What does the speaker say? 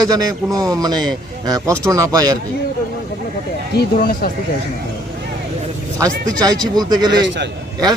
জানে কোনো মানে কষ্ট না পায় আর কি। কি ধরনের শাস্তি চাইছেন আপনারা? শাস্তি চাইছি বলতে গেলে।